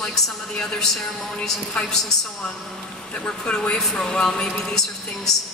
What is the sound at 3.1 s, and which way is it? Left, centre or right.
Speech, left.